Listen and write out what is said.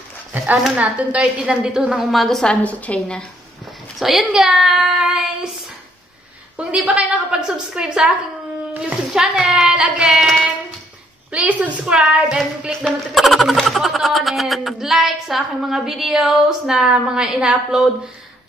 Ano na, 10:30 nandito ng umaga sa ano sa China. So, ayan guys! Kung di pa kayo nakapag-subscribe sa aking YouTube channel, again, please subscribe and click the notification bell button and like sa aking mga videos na mga ina-upload.